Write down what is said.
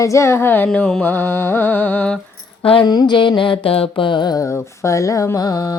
హనుమా అంజన తప ఫలమా.